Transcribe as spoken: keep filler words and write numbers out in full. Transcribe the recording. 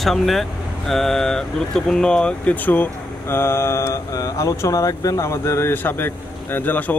সামনে গুরুত্বপূর্ণ কিছু আলোচনা রাখবেন আমাদের সাবেক জেলা সভাপতি।